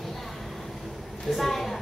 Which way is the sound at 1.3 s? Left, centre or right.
Centre.